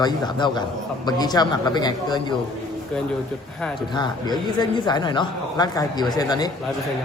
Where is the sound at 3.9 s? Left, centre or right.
Centre.